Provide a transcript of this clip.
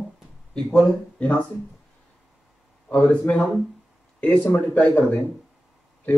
Equal है यहाँ से। अगर इसमें हम ए से मल्टीप्लाई कर दें तो।